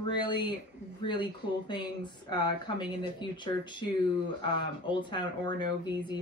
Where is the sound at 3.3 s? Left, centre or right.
Centre.